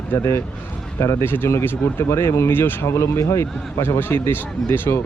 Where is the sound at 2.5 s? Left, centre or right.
Left.